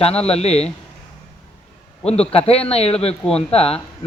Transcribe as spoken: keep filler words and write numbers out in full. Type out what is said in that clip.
ಚಾನಲಲ್ಲಿ ಒಂದು ಕಥೆಯನ್ನು ಹೇಳಬೇಕು ಅಂತ.